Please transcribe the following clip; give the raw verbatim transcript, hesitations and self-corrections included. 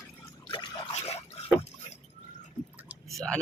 Saan?